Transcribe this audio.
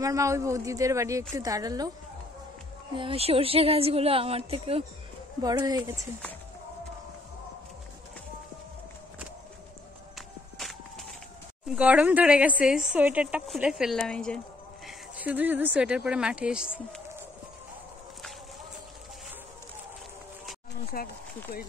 আমার মা ওই বৌদিদের বাড়ি একটু দাঁড়ালো। সর্ষে গাছগুলো আমার থেকেও বড় হয়ে গেছে। গরম ধরে গেছে, সোয়েটারটা খুলে ফেললাম। এই যে শুধু শুধু সোয়েটার পরে মাঠে এসেছি।